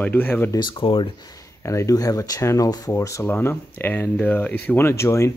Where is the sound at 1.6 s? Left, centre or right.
Left.